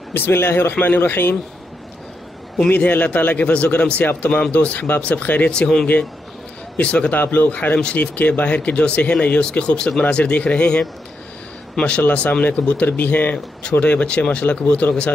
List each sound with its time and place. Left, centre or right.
0.1 s speech: left
2.7 s speech: left
5.5 s speech: centre
6.8 s a man's voice: left
13.6 s speech: centre